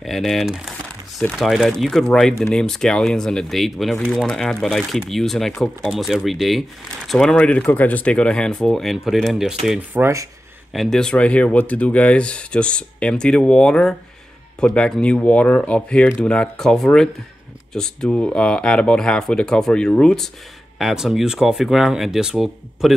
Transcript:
And then zip tie that. You could write the name scallions and the date whenever you want to add, but I keep using, I cook almost every day. So when I'm ready to cook, I just take out a handful and put it in. They're staying fresh. And this right here, what to do, guys, just empty the water, put back new water up here. Do not cover it. Just do add about halfway to cover your roots. Add some used coffee ground, and this will put it.